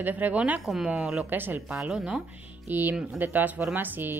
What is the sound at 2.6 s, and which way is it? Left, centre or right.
Speech, right.